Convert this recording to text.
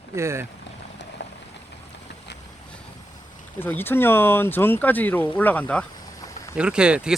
예. 그래서 2000년 전까지로 올라간다. 예, 그렇게 되겠습니다.